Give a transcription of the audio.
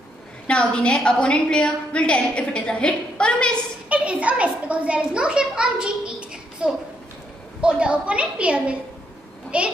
Now the opponent player will tell if it is a hit or a miss. It is a miss because there is no ship on G8. So the opponent player will